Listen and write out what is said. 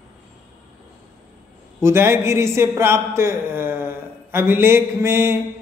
उदयगिरी से प्राप्त अभिलेख में